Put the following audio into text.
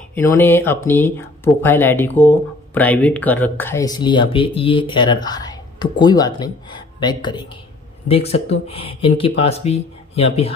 इन्होंने अपनी profile ID को प्राइवेट कर रखा है, इसलिए यहाँ पे ये एरर आ रहा है। तो कोई बात नहीं, बैक करेंगे। देख सकते हो इनके पास भी यहाँ पे।